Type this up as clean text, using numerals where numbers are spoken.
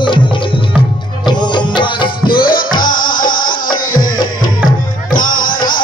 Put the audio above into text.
ओ मस्त।